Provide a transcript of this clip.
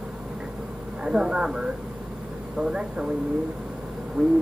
And remember, so the next time we meet, we